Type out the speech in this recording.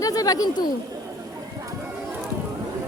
যাবা কিন্তু।